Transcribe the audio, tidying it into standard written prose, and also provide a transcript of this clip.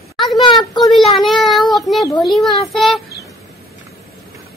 आज मैं आपको मिलाने आया हूँ अपने भोली माँ से।